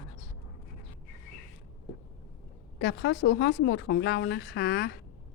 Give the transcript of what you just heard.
กลับเข้าสู่ห้องสมุดของเรานะคะ